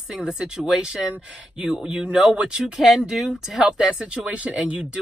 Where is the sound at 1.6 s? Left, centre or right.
Centre.